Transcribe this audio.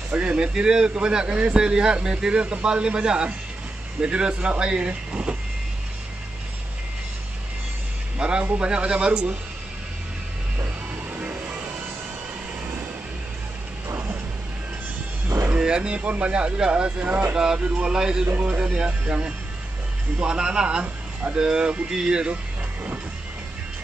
Okey, material kebanyakannya saya lihat material tebal ni banyak ah. Material serap air ni. Barang pun banyak macam baru ah. Okey, yang ni pun banyak juga ah. Saya nampak dah ada dua lai saya jumpa macam ni ah. Yang untuk anak-anak ah, ada hoodie dia tu.